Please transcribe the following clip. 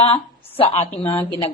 Sa ating mga ginagawa.